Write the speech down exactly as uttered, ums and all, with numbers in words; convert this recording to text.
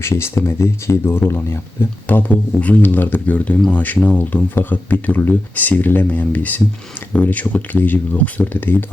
Bir şey istemedi ki doğru olanı yaptı. Papo uzun yıllardır gördüğüm, aşina olduğum fakat bir türlü sivrilemeyen bir isim. Öyle çok etkileyici bir boksör de değil.